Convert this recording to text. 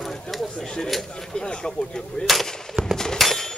Had a couple of good weeks.